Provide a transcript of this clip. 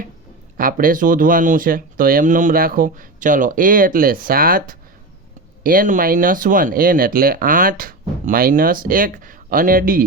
આપણે શોધવાનું છે, તો એમનેમ રાખો. ચલો, એ એટલે 7, N minus 1, N એટલે 8 માઇનસ 1 અને ડી.